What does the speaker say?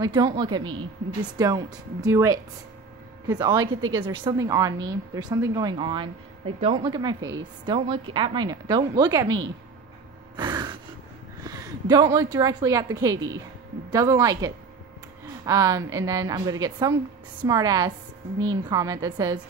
Like, don't look at me. Just don't do it. Because all I can think is there's something on me. There's something going on. Like, don't look at my face. Don't look at my nose. Don't look at me. Don't look directly at the Katie. Doesn't like it. And then I'm going to get some smart-ass mean comment that says,